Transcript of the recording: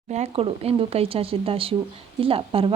Bag ಕೊಡು ಎಂದು ಕೈ ಚಾಚಿದ್ದ ಶಿವು. ಇಲ್ಲ.